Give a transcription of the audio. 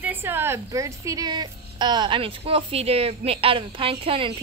This bird feeder, I mean squirrel feeder made out of a pine cone and